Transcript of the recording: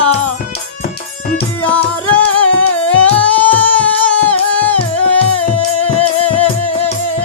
দিয়া রে।